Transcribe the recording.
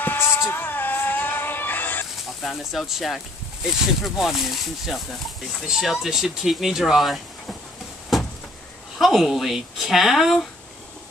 Stupid. I found this old shack. It should provide me with some shelter. This shelter should keep me dry. Holy cow!